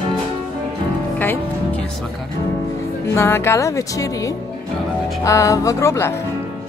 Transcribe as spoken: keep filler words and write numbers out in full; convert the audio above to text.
Kaj? Kje sva, Karin? Na gala večerji. Gala večerji. Uh, v Groblah.